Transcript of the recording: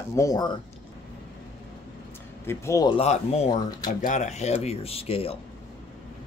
More. They pull a lot more. I've got a heavier scale.